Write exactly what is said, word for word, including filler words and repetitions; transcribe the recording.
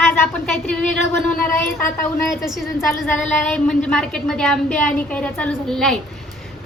आज आपण काहीतरी वेगळं बनवणार आहे. आता उन्हाळ्याचा सीझन चालू झालेला आहे, म्हणजे मार्केटमध्ये आंबे आणि कैऱ्या चालू झालेल्या आहेत.